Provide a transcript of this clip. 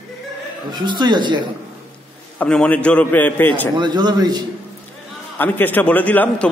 আমি সুস্থই আছি এখন। আপনি মনের জোরও পেয়েছেন? মনে জোরও পেয়েছি। আমি কেসটা বলে দিলাম। তো।